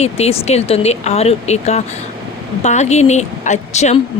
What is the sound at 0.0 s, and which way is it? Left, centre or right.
A woman's voice, left.